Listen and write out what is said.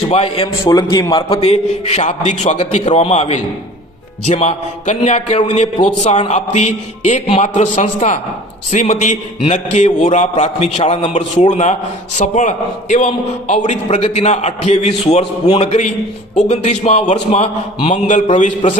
ભાઈ એમ સોલંકી મારફતે શાબ્દિક સ્વાગતથી કરવામાં આવેલ, જેમાં કન્યા કેળવણીને પ્રોત્સાહન આપતી એકમાત્ર સંસ્થા શ્રીમતી નક્કે વોરા પ્રાથમિક શાળા નંબર 16ના સફળ એવં અવિરત પ્રગતિના 28 વર્ષ પૂર્ણ કરી 29મા વર્ષમાં મંગલ પ્રવેશ પ્રસંગે.